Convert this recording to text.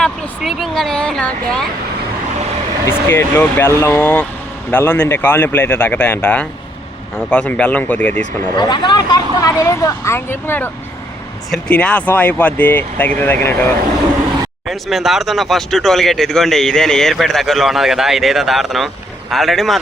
Sleeping అని అంటే బిస్కెట్లు, బెల్లము. బెల్లం తింటే కాళ్ళు నొప్పులు అయితే తగ్గుతాయంట, అందుకోసం బెల్లం కొద్దిగా తీసుకున్నారు. అది ఎంతవరకు కరెక్ట్ నాకు తెలియదు, ఆయన చెప్పినాడు. సరే తినేస్తాం, అయిపోద్ది తగ్గితే తగ్గినట్టు. ఫ్రెండ్స్, మేము దాటుతున్న first toll gate ఇదిగోండి, ఇదే ఏర్పేట దగ్గరలో ఉన్నది కదా, ఇదైతే దాటుతున్నాం. ఆల్రెడీ మా